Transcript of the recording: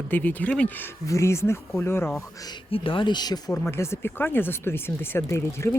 9 гривень в різних кольорах. І далі ще форма для запікання за 189 гривень.